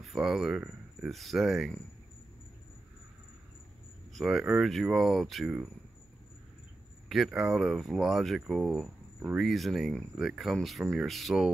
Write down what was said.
Father is saying. So I urge you all to get out of logical reasoning that comes from your soul.